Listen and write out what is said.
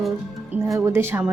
ওদের সামান্য।